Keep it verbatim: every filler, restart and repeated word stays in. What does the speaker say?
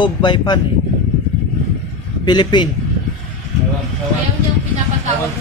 By fan eh. Philippine. Ayaw niyang pinapatawag.